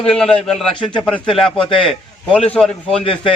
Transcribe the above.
వీళ్ళని రక్షించే పరిస్థితి లేకపోతే పోలీసు వారికి ఫోన్ చేస్తే.